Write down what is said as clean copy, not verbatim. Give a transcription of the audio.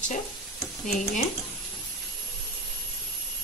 നെയ്യ്.